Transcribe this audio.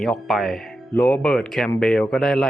ออกไป โรเบิร์ตแคมเบลก็ได้ไล่